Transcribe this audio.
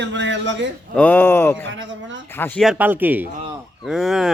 ও, খাসি আর পালকি। হ্যাঁ।